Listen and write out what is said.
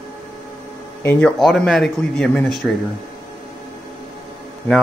And you're automatically the administrator. Now,